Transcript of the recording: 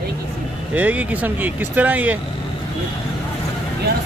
एक ही किस्म की। किस तरह ये?